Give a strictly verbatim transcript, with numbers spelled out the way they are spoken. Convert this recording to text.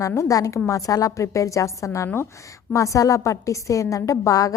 దానికి మసాలా ప్రిపేర్ చేస్తున్నాను. మసాలా పట్టిస్తే ఏంటంటే బాగా.